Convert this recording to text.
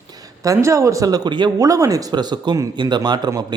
தஞ்சாவூர் செல்லக்கூடிய உழவன் எக்ஸ்பிரஸுக்கும் இந்த மாற்றம்.